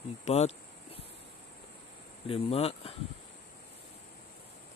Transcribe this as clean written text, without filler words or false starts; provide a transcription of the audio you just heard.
Empat, lima.